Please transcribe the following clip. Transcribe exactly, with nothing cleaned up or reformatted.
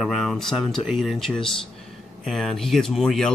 Around seven to eight inches, and he gets more yellow.